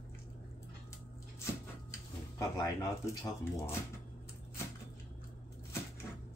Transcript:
Koj hlais no twb tshob qhov muag.